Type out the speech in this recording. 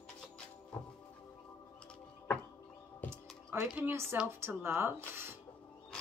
Open yourself to love.